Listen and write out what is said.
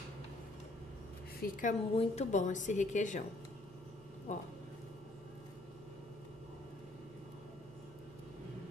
Fica muito bom esse requeijão, ó.